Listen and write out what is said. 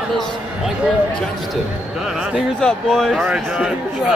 Michael Johnston. Done, huh? Stingers up, boys. All right, John.